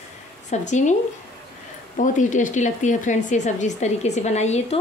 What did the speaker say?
सब्जी में। बहुत ही टेस्टी लगती है फ्रेंड्स ये सब्जी इस तरीके से बनाइए तो।